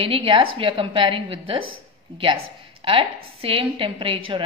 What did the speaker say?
Any gas we are comparing with this gas at same temperature.